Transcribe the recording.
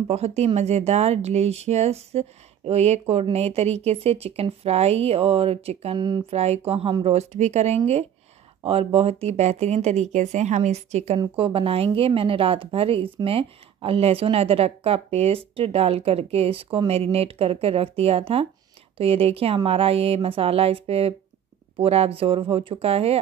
बहुत ही मज़ेदार डिलीशियस एक और नए तरीके से चिकन फ्राई, और चिकन फ्राई को हम रोस्ट भी करेंगे और बहुत ही बेहतरीन तरीके से हम इस चिकन को बनाएंगे। मैंने रात भर इसमें लहसुन अदरक का पेस्ट डाल करके इसको मैरिनेट करके रख दिया था। तो ये देखिए हमारा ये मसाला इस पर पूरा एब्जॉर्ब हो चुका है।